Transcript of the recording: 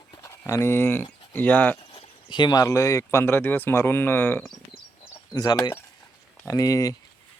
आणि हे मारलं, एक 15 दिवस मारून झालं आहे आणि.